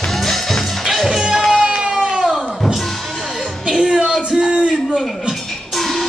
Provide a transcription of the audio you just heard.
对啊，对亲啊！